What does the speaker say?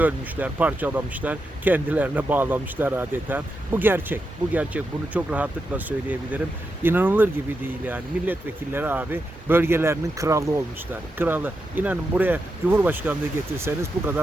Bölmüşler, parçalamışlar, kendilerine bağlamışlar adeta. Bu gerçek, bu gerçek. Bunu çok rahatlıkla söyleyebilirim. İnanılır gibi değil yani. Milletvekilleri abi bölgelerinin kralı olmuşlar. Kralı. İnanın buraya Cumhurbaşkanlığı getirseniz bu kadar.